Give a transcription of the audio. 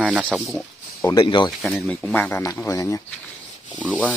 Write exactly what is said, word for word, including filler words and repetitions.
Nó sống cũng ổn định rồi, cho nên mình cũng mang ra nắng rồi nha. Củ lũa.